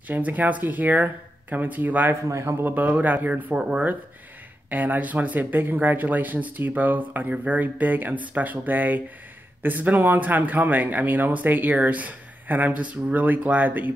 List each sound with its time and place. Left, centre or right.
0.1 s speech: right
2.2 s a man's voice: right
2.6 s speech: right
3.5 s speech: centre
4.6 s speech: right